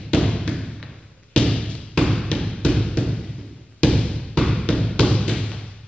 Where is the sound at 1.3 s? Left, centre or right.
Left.